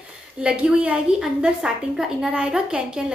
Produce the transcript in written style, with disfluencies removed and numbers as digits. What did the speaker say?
लगी हुई आएगी, अंदर साटिन का इनर आएगा, can can.